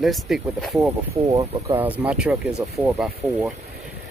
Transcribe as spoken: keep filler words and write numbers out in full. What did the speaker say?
Let's stick with the four by four because my truck is a four by four.